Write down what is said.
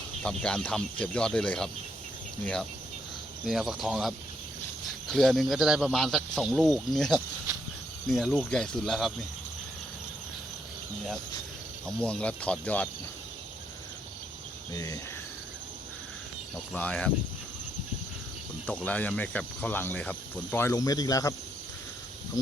ทำการทำเสียบยอดได้เลยครับ นี่ครับ นี่ครับฟักทองครับ เครือหนึ่งก็จะได้ประมาณสัก2 ลูกเนี่ย เนี่ยลูกใหญ่สุดแล้วครับนี่ นี่ครับ มะม่วงก็ถอดยอด นี่ นกน้อยครับ ฝนตกแล้วยังไม่กลับเข้ารังเลยครับฝนปล่อยลงเม็ดอีกแล้วครับ